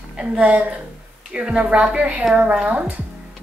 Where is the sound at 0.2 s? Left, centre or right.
Right.